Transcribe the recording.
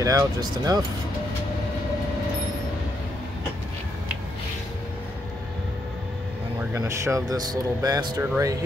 It out just enough. And then we're gonna shove this little bastard right